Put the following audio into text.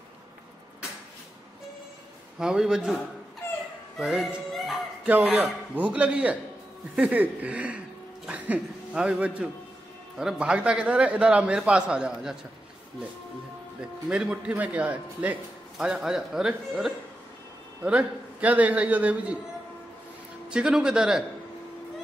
हाँ भाई बज्जू, भाई क्या हो गया, भूख लगी है? हाँ भाई बच्चू, अरे भागता किधर है, इधर आ, मेरे पास आ जा, आ जा। अच्छा ले ले देख मेरी मुट्ठी में क्या है, ले आजा आजा। अरे अरे अरे क्या देख रही हो देवी जी, चिकनू किधर है?